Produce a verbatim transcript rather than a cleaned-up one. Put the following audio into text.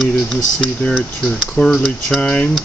You just see there at your quarterly chime.